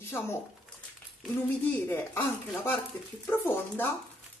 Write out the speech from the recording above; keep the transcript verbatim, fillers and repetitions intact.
Diciamo, inumidire anche la parte più profonda.